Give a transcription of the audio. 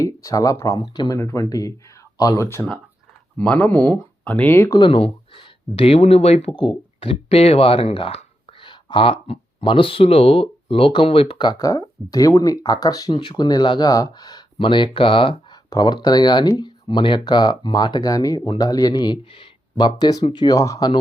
చాలా ప్రాముఖ్యమైనటువంటి ఆలోచన. మనము అనేకులను దేవుని వైపుకు త్రిప్పేవారంగా, ఆ మనస్సులో లోకం వైపు కాక దేవుణ్ణి ఆకర్షించుకునేలాగా మన యొక్క ప్రవర్తన కానీ మన యొక్క మాట కానీ ఉండాలి అని బాప్తిస్మమిచ్చు యోహాను.